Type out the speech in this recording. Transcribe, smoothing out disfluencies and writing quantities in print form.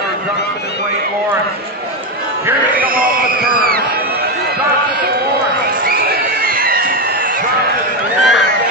Johnson and Wayne Lawrence. Here they come off the turn. Johnson and Lawrence. Johnson and Lawrence.